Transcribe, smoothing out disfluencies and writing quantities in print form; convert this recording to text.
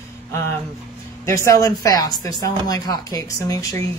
They're selling fast. They're selling like hotcakes, so make sure you